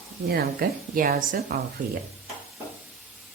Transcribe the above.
ഇനി നമുക്ക് gas off ചെയ്യാം.